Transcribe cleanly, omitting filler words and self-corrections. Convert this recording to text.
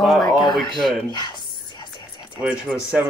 Bought all we could. Yes. Which was 7.